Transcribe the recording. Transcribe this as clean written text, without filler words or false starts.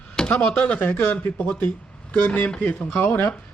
ถ้ามอเตอร์กระแสเกินผิดปกติเกิน nameplate ของเขานะครับ